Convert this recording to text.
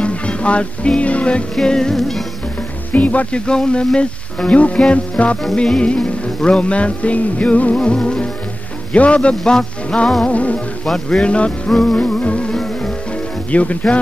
I'll steal a kiss. See what you're gonna miss. You can't stop me romancing you. You're the boss now, but we're not through. You can turn.